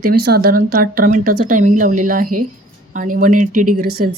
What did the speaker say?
ते मी साधारणतः 18 मिनटाचं टायमिंग लावलेलं आहे आणि 180 डिग्री.